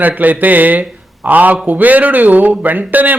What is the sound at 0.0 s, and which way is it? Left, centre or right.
A man's voice, right.